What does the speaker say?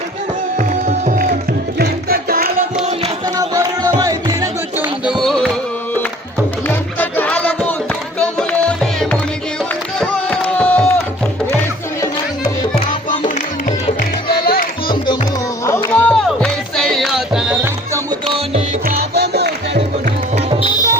ఎంత కాలము వ్యసన పరుడవై తిరుగుచుందువు? ఎంత కాలము దుఃఖములోనే మునిగి ఉందువు? యేసుని నమ్మి పాపము నుండి విడుదల పొందుము. యేసయ్య తన రక్తముతో నీ పాపము కడుగును.